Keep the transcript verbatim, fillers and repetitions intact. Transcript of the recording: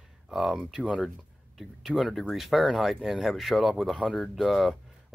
um, two hundred, two hundred degrees Fahrenheit and have it shut off with a hundred, uh,